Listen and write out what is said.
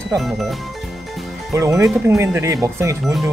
술 안 먹어요. 원래 오네이터 팽민들이 먹성이 좋은.